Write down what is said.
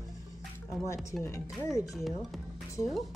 I want to encourage you to